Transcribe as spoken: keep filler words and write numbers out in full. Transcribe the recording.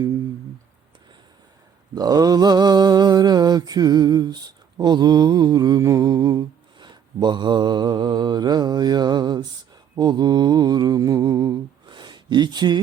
Dağlara küs olur mu? Bahara yaz olur mu? İki.